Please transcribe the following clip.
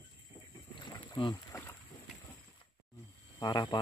Parah.